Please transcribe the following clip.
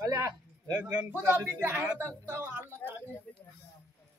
एक जन।